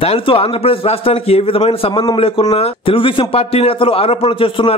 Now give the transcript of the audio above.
దానితో ఆంధ్రప్రదేశ్ రాష్ట్రానికి ఏ విధమైన సంబంధం లేకున్నా తెలుగుదేశం పార్టీ నేతలు ఆరోపణలు చేస్తున్నారు.